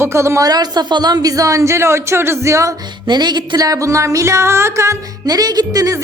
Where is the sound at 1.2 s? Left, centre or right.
Right.